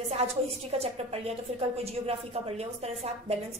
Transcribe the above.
जैसे आज कोई हिस्ट्री का चैप्टर पढ़ लिया तो फिर कल कोई जियोग्राफी का पढ़ लिया, उस तरह से आप बैलेंस।